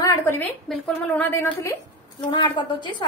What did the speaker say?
Add କରିବି। ବିଲକୁଲ ମୁଁ ଲୁଣ ଦେଇନଥିଲି, ଲୁଣ ଆଡ୍ କରିଦଉଛି।